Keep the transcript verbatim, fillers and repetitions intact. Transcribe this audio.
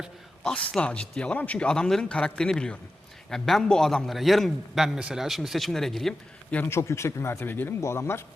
Asla ciddiye alamam çünkü adamların karakterini biliyorum. Yani ben bu adamlara yarın ben mesela şimdi seçimlere gireyim. Yarın çok yüksek bir mertebeye geleyim. Bu adamlar